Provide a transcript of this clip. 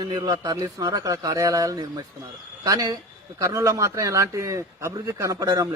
తరలిస్తున్నారు, అక్కడ కార్యాలయాలు నిర్మిస్తున్నారు. కానీ కర్నూలులో మాత్రం ఎలాంటి అభివృద్ధి కనపడడం లేదు.